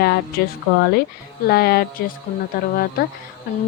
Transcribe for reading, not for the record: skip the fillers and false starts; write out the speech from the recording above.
Add చేసుకోవాలి. ఇలా add చేసుకున్న తర్వాత.